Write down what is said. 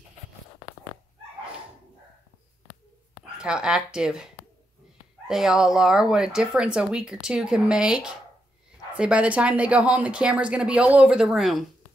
Look how active they all are. What a difference a week or two can make. Say by the time they go home, the camera's going to be all over the room.